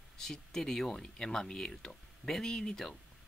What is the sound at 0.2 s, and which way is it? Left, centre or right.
Speech, centre.